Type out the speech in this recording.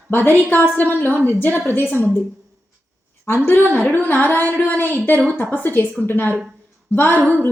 బదరికాశ్రమంలో నిర్జన ప్రదేశం ఉంది. అందులో నరుడు నారాయణుడు అనే ఇద్దరు తపస్సు చేసుకుంటున్నారు. వారు.